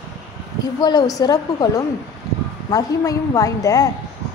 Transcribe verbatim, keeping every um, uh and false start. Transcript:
இவ்வளவு சிறப்புகளும் மகிமையும் வாய்ந்த.